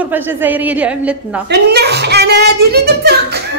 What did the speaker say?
شوربة جزائرية اللي عملتنا. النح أنا هذه اللي درتها.